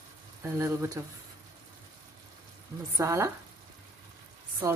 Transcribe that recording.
A little bit of masala, salt.